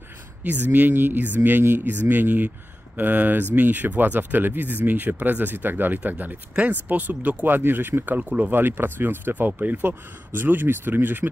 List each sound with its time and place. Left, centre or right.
0.4 s speech: right
9.8 s speech: right